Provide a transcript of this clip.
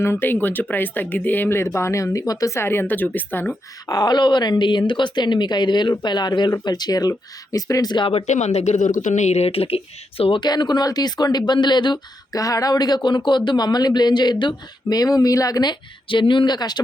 ఉంటే ఇంకొంచెం ప్రైస్ తగ్గిద్ది. ఏం లేదు, బాగానే ఉంది. మొత్తం శారీ అంతా చూపిస్తాను. ఆల్ ఓవర్ అండి. ఎందుకు వస్తాయండి మీకు 5,000 రూపాయలు, 6,000 రూపాయల చీరలు? మిస్ప్రింట్స్ కాబట్టి మన దగ్గర దొరుకుతున్నాయి ఈ రేట్లకి. సో ఓకే అనుకున్న వాళ్ళు తీసుకోండి, ఇబ్బంది లేదు. హడావుడిగా కొనుక్కోవద్దు, మమ్మల్ని బ్లేమ్ చేయొద్దు. మేము మీలాగనే జెన్యున్గా కష్ట.